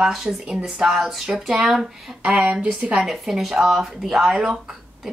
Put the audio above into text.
Lashes in the style Stripdown, just to kind of finish off the eye look.